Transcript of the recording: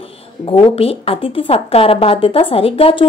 గోపి అతిథి సత్కార బాధ్యత సరిగ్గా.